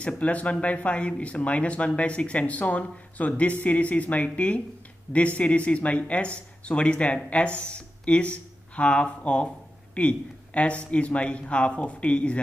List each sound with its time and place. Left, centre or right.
0.0 s a man's voice: left